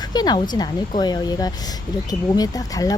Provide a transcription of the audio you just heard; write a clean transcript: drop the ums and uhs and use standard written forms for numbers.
크게 나오진 않을 거예요. 얘가 이렇게 몸에 딱 달라.